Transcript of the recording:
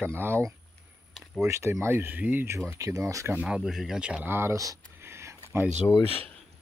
Canal. Hoje tem mais vídeo aqui do nosso canal do Gigante Araras. Mas hoje